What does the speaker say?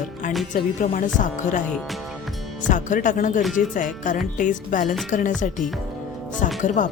आणि चवीप्रमाणे साखर आहे. साखर टाकणं गरजेचं आहे, कारण टेस्ट बॅलन्स करण्यासाठी साखर.